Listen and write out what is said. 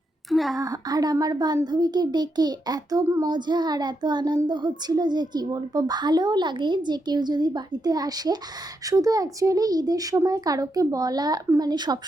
আর আমার বান্ধবীকে ডেকে এত মজা আর এত আনন্দ হচ্ছিলো যে কী বলবো। ভালোও লাগে যে কেউ যদি বাড়িতে আসে। শুধু অ্যাকচুয়ালি ঈদের সময় কারোকে বলা মানে সব।